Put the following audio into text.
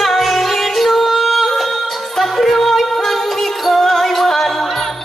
น้องสักร้อยพันไม่เคยหวั่น